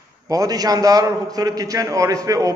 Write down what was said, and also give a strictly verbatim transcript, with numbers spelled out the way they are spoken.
बहुत ही शानदार और खूबसूरत किचन और इस पर।